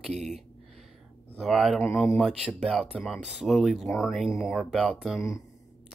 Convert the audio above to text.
Though I don't know much about them, I'm slowly learning more about them.